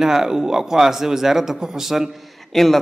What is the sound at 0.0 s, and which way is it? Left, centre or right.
Speech, centre.